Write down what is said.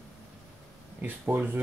Использую.